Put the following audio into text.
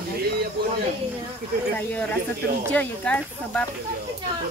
Saya rasa teruja ya guys sebab.